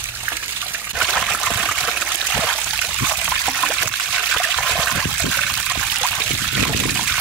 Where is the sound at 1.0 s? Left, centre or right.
Centre.